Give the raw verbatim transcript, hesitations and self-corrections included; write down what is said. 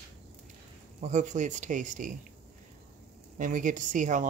Well, hopefully it's tasty. And we get to see how long.